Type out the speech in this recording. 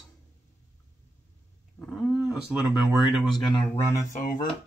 I was a little bit worried it was gonna runneth over.